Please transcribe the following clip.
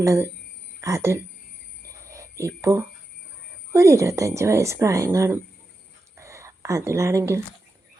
ഉള്ളത് അതുൽ. ഇപ്പോൾ ഒരു 25 വയസ്സ് പ്രായം കാണും. അതുലാണെങ്കിൽ.